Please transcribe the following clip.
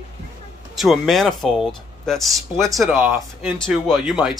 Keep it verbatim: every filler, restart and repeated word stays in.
to a manifold that splits it off into, well, you might